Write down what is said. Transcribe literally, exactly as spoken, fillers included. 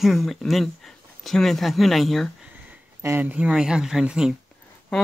Two, mid, two minutes past midnight here, and people are house trying to sleep.